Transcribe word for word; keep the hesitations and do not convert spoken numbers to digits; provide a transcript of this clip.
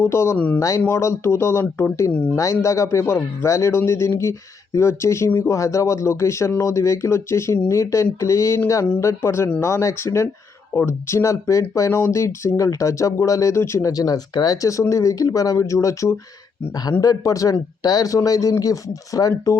Two thousand nine model two thousand twenty nine దాకా paper valid ఉంది దీనికి. ఇది వచ్చేసి మీకు హైదరాబాద్ లొకేషన్లో ఉంది. వెహికల్ వచ్చేసి నీట్ అండ్ క్లీన్గా hundred percent non accident original paint పైన ఉంది. Single touch up కూడా లేదు. చిన్న చిన్న స్క్రాచెస్ ఉంది వెహికల్ పైన, మీరు చూడొచ్చు. Hundred percent tyres ఉన్నాయి దీనికి, ఫ్రంట్ టూ.